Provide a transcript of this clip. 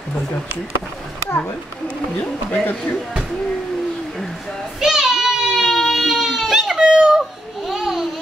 Have I got you? Have I? Yeah, have I got you? Peekaboo!